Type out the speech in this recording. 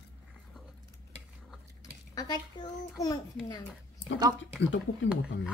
아까 조그만 그냥. 떡볶이 먹었다며.